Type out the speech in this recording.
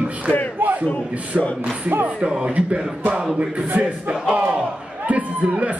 Soon you suddenly see a star, you better follow it, 'cause it's the R. This is a lesson.